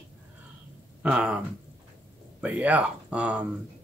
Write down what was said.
But yeah.